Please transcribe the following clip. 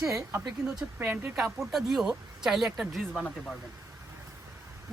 আপনি কিন্তু হচ্ছে প্যান্টের কাপড়টা দিয়েও চাইলে একটা ড্রেস বানাতে পারবেন।